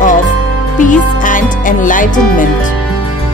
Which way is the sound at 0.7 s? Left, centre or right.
Left.